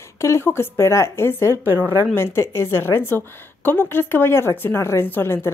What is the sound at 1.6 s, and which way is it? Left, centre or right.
Speech, right.